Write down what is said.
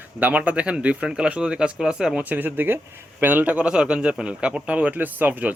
দামানটা দেখেন, different colour সুতো দিয়ে কাজ করা আছে এবং হচ্ছে নিচের দিকে প্যানেলটা করা আছে অর্গানজা প্যানেল। কাপড়টা হবে ওয়েটলেস সফট।